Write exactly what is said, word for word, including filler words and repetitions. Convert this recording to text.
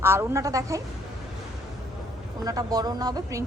আর ওড়নাটা দেখাই, ওড়নাটা বড় ওড়না হবে, প্রিন্ট।